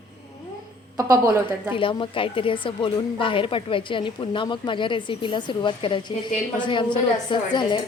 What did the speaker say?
पप्पा बोलवतात जा. तिला मग काहीतरी असं बोलून बाहेर पाठवायची आणि पुन्हा मग माझ्या रेसिपीला सुरुवात करायची. हे तेल मला असं हे आमचं थोडं जास्त वाटतंय. रोजचंच झालं आहे.